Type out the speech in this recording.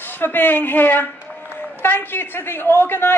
For being here. Thank you to the organizers.